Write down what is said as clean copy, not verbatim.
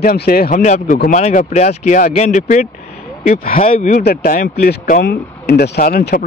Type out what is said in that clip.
माध्यम से हमने आपको घुमाने का प्रयास किया। Again repeat, if have you the time please come in the Saran Chhapra.